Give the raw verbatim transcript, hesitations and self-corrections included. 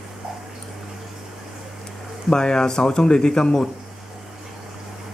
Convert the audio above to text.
Bài sáu trong đề thi K một.